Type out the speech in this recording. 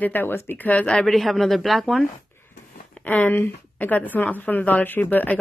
Did that was because I already have another black one, and I got this one also from the Dollar Tree, but I